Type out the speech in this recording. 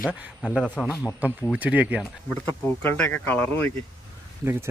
നല്ല രസമാണ്. മൊത്തം പൂച്ചെടിയൊക്കെയാണ്. ഇവിടുത്തെ പൂക്കളുടെയൊക്കെ കളർ നോക്കി. ഇതൊക്കെ.